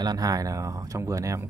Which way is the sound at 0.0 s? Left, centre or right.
Centre.